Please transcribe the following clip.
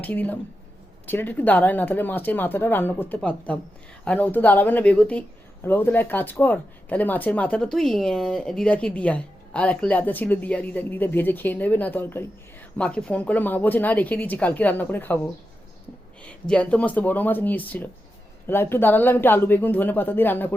পাঠিয়ে দিলাম। ছেলেটা একটু দাঁড়ায় না, তাহলে মাছের মাথাটা রান্না করতে পারতাম। আর ও তো দাঁড়াবে না বেগতি। আর বাবু তাহলে এক কাজ কর, তাহলে মাছের মাথাটা তুই দিদাকে দিয়ে আয়। আর একটা লেজা ছিল দিয়া দিদা দিদা ভেজে খেয়ে নেবে না তরকারি। মাকে ফোন করলে মা বলছে না রেখে দিয়েছি, কালকে রান্না করে খাবো। জ্যান্ত মাছ তো বড়ো মাছ নিয়ে এসেছিলো। একটু দাঁড়ালাম, একটু আলু বেগুন ধনে পাতা দিয়ে রান্না করে।